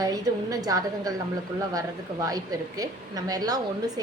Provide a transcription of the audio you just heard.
இது இன்னும் ஜாதகங்கள் நம்மளுக்குள்ளே வர்றதுக்கு வாய்ப்பு இருக்குது. நம்ம எல்லாம் ஒன்று.